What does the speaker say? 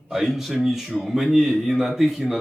А іншим нічого. Мені і на тих, і на